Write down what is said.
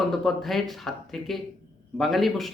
বন্দ্যোপাধ্যায়ের হাত থেকে বাঙালি।